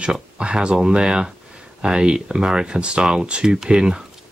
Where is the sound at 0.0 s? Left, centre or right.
Right.